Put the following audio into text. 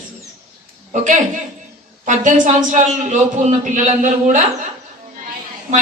Okay, 18 సంవత్సరాల లోపు ఉన్న పిల్లలందరూ కూడా.